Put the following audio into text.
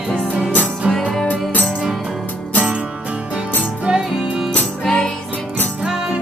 This is where it ends. You can praise, you can.